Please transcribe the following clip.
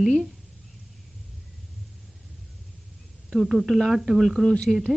लिए। तो total 8 double crochet थे।